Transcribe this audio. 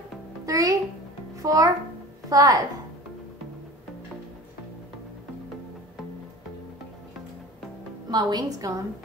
3, 4, 5. My wing's gone.